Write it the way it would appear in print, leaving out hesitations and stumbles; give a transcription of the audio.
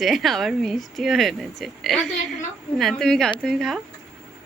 আবার মিষ্টিও এনেছে। না, তুমি খাও, তুমি খাও।